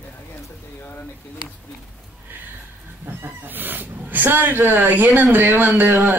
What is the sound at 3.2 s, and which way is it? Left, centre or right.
Speech, right.